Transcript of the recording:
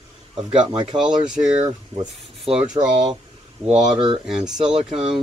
I've got my colors here with Floetrol, water, and silicone.